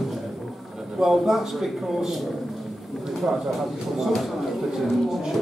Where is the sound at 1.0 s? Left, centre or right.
Centre.